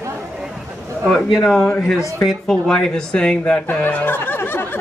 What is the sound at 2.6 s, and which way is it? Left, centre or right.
Speech, centre.